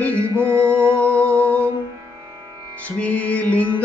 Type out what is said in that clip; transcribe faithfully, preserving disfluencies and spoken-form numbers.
Om. Srilinga.